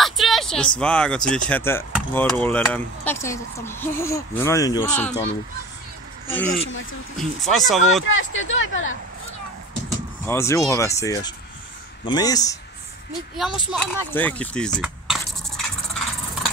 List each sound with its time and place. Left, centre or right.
0.0 s a sound: centre
0.7 s speech: centre
6.3 s speech: centre
8.1 s speech: left
10.2 s speech: centre
13.7 s speech: centre
14.8 s scratch: centre